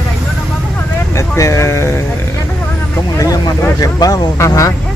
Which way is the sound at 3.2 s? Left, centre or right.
Left.